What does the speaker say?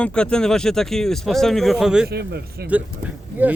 Ten właśnie taki z pasami grochowy. Szymer, szymer.